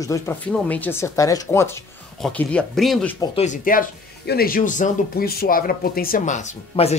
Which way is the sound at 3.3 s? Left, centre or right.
Left.